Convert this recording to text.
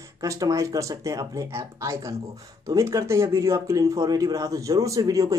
Customise कर सकते हैं अपने ऐप आइकन को। तो उम्मीद करते हैं यह वीडियो आपके लिए इन्फॉर्मेटिव रहा, तो जरूर से वीडियो को।